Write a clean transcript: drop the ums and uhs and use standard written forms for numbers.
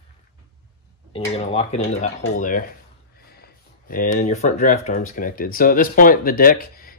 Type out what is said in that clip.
And you're gonna lock it into that hole there. And your front draft arm's connected. So at this point, the deck